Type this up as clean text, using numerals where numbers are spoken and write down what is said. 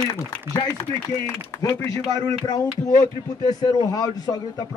Já expliquei, hein? Vou pedir barulho pra um, pro outro e pro terceiro round. Só grita pra